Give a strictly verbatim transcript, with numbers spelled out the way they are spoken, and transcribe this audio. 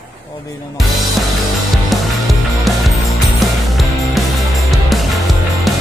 Oh, linaw ng